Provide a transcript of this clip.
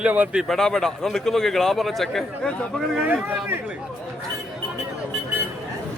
മത്തി പെടാ പെടാ. അതാ നിൽക്കുന്നു ഗ്ലാമറ ചെക്കൻ.